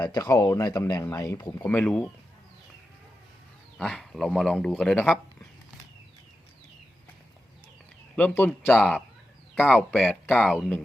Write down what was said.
จะเข้าในตำแหน่งไหนผมก็ไม่รู้ อ่ะเรามาลองดูกันเลยนะครับ เริ่มต้นจาก 989